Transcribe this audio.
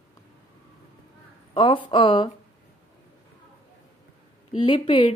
Of a lipid.